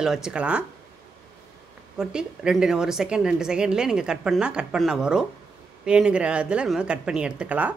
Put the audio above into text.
அதில் வச்சுக்கலாம். கொட்டி ஒரு செகண்ட் 2 செகண்ட்லேயே நீங்கள் கட் பண்ணால் கட் பண்ண வரும். வேணுங்கிற இதில் நம்ம கட் பண்ணி எடுத்துக்கலாம்.